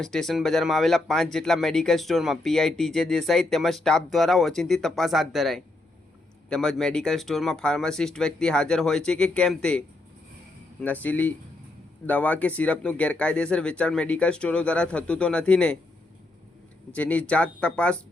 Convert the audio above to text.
Station બજારમાં આવેલા પાંચ જેટલા મેડિકલ સ્ટોરમાં પીઆઈ ટીજે દેસાઈ તેમજ સ્ટાફ દ્વારા ઓચિંતી તપાસ હાથ ધરાઈ. તેમજ મેડિકલ સ્ટોરમાં ફાર્માસિસ્ટ વ્યક્તિ હાજર હોય છે કે કેમ તે, નશીલી દવા કે સિરપનું ગેરકાયદેસર વેચાણ મેડિકલ સ્ટોરો દ્વારા થતું તો નથી ને, જેની જાત તપાસ.